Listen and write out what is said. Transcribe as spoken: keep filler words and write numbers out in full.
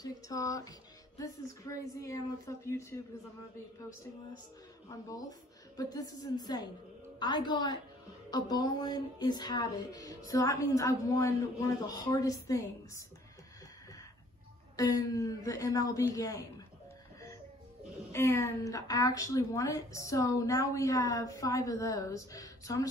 TikTok. This is crazy, and what's up YouTube, because I'm gonna be posting this on both. But this is insane. I got a ballin' is habit, so that means I won one of the hardest things in the M L B game. And I actually won it, so now we have five of those. So I'm just